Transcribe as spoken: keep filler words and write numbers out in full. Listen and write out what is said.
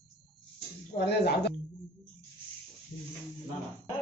না না।